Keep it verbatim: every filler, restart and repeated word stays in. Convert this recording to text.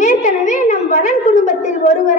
ஏற்கனவே நம் வரன் குடும்பத்தில் ஒருவர்.